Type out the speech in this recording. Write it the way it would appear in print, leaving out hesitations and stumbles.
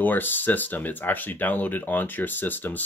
Your system. It's actually downloaded onto your system.